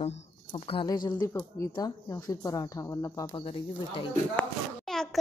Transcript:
अब खा ले जल्दी पपीता या फिर पराठा, वरना पापा करेंगे पिटाई।